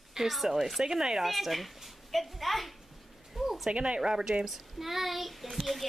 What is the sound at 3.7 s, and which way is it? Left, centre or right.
Speech, right.